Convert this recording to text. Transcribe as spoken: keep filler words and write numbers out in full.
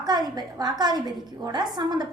வாக்காதிபதி வாக்காதிபதிக்கோட சம்மந்த.